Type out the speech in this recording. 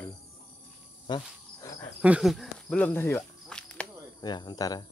Hah? Belum tadi, Pak. Ya, bentar ya.